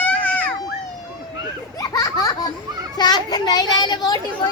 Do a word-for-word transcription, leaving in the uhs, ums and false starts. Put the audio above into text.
ശാക്കണ്ടായില്ലേ ബോട്ടി.